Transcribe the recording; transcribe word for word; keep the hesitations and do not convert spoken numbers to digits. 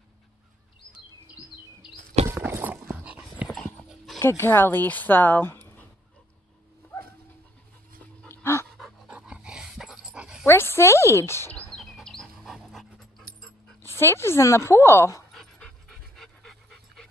Good girl, Liesel. Where's Sage? Sage is in the pool.